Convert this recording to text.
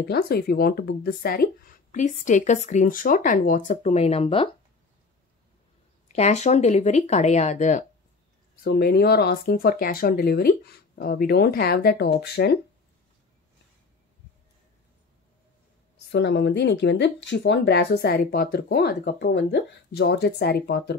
So if you want to book this saree, please take a screenshot and WhatsApp to my number. Cash on delivery கிடையாது. So many are asking for cash on delivery. We don't have that option. So நம்ம வந்து இன்னைக்கு வந்து chiffon brasso saree பார்த்துருக்கோம். அதுக்கப்புறம் வந்து georgette saree பார்த்துருக்கோம்.